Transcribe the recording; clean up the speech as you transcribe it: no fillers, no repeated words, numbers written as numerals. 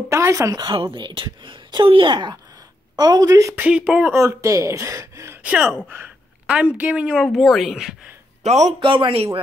Die from COVID. So yeah, all these people are dead. So, I'm giving you a warning. Don't go anywhere.